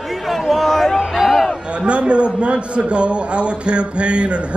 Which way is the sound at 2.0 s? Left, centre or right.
Right.